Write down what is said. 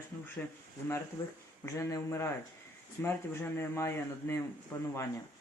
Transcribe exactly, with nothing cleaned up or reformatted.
Воскреснувши з мертвих, вже не вмирає. Смерть вже не має над ним панування.